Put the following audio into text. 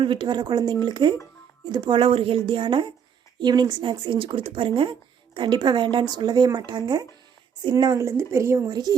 விட்டு வர்ற குழந்தைங்களுக்கு இது போல் ஒரு ஹெல்த்தியான ஈவினிங் ஸ்நாக்ஸ் செஞ்சு கொடுத்து பாருங்கள். கண்டிப்பாக வேண்டான்னு சொல்லவே மாட்டாங்க. சின்னவங்கலேருந்து பெரியவங்க வரைக்கும்.